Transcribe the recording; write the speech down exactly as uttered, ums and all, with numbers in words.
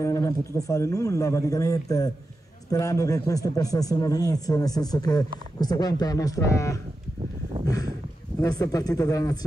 Non abbiamo potuto fare nulla praticamente, sperando che questo possa essere un nuovo inizio, nel senso che questa qua è un po' la nostra, la nostra partita della nazione.